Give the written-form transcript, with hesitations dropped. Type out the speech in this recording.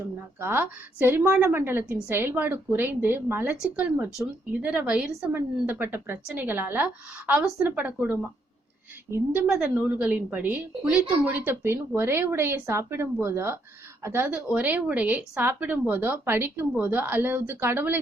செரிமான மண்டலத்தின் செயல்பாடு குறைந்து மலச்சிக்கல் மற்றும் இதர வயிறு சம்பந்தப்பட்ட பிரச்சனைகளால அவசரப்படக்கூடுமா. இந்து மத நூல்களின்படி குளித்து முடித்த பின் ஒரே உடையை சாப்பிடும் போதோ, அதாவது ஒரே உடையை சாப்பிடும் போதோ, படிக்கும் போதோ அல்லது கடவுளை